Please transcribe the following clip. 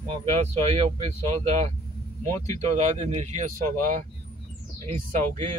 Um abraço aí ao pessoal da Monte Dourado Energia Solar em Salgueiro.